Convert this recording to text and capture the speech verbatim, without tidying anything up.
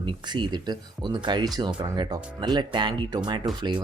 Mix ചെയ്തിട്ട് ഒന്ന് കഴിച്ച് നോക്കണം കേട്ടോ. നല്ല ടാങ്കി ടൊമാറ്റോ ഫ്ലേവർ.